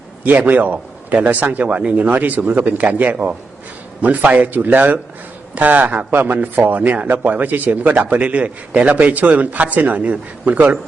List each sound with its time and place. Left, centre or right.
0.3 s speech: right
6.1 s speech: right